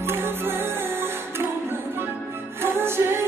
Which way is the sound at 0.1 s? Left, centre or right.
Right.